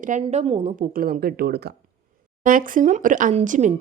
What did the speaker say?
രണ്ടോ മൂന്നോ പൂക്കൾ നമുക്ക് ഇട്ട് കൊടുക്കാം. മാക്സിമം ഒരു 5 മിനിറ്റ്.